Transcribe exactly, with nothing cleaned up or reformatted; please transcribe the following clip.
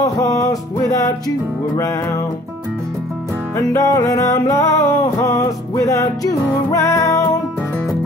Lost without you around. And darling, I'm lost without you around.